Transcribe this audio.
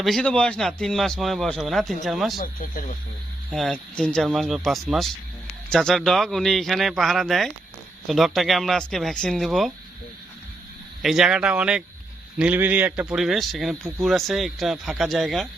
বেশি তো বয়স না, 3 মাস মনে বয়স হবে না, 3-4 মাস। হ্যাঁ, 3-4 মাস বা 5 মাস। চাচার ডগ, উনি এখানে পাহারা দেয়। তো ডগটাকে আমরা আজকে ভ্যাকসিন দিব। এই জায়গাটা অনেক নিরিবিলি একটা পরিবেশ, এখানে পুকুর আছে, একটা ফাঁকা জায়গা।